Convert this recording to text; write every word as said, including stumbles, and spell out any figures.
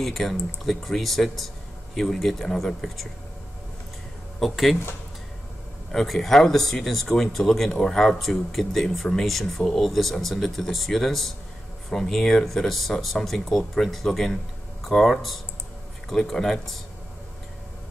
You can click reset, he will get another picture. Okay. Okay, how the students going to log in or how to get the information for all this and send it to the students. From here there is something called print login cards. If you click on it,